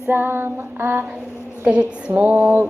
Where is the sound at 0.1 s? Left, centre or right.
Right.